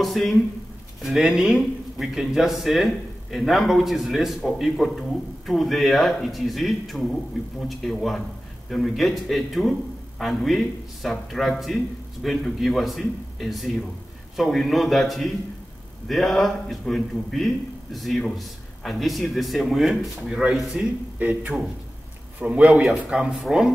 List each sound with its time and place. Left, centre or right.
0.0 s a man's voice: centre